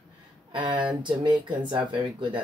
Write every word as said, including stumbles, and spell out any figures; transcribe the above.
And Jamaicans are very good at